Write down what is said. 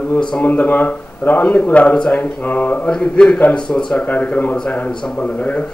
सम्बन्धमा र अन्य कुराहरू चाहिँ अलिकति दीर्घकालीन सोचका कार्यक्रमहरू चाहिँ हामीले सम्पन्न गरेर।